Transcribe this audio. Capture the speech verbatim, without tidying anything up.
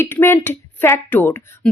Fitment factor.